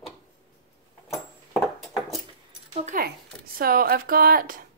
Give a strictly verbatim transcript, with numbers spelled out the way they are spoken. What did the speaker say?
Okay, so I've got